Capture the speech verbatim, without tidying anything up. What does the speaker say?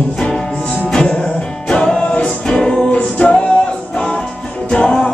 Isn't there? Doors closed, doors locked, doors.